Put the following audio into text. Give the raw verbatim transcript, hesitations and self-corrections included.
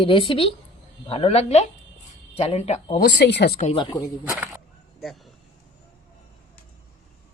Recipe ভালো লাগলে চ্যানেলটা অবশ্যই সাবস্ক্রাইবার করে দেবেন। দেখো।